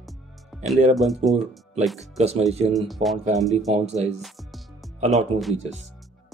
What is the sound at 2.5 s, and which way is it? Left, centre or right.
Speech, right.